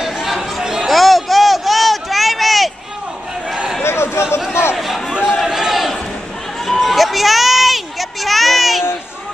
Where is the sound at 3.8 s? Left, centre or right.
Left.